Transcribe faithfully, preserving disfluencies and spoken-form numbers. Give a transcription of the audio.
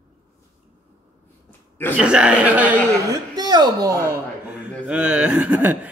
いやいやいや、言ってよ、もう。はい、ごめんね。えー。